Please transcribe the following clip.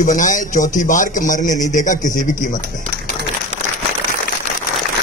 बनाए चौथी बार के मरने नहीं देगा किसी भी कीमत पे।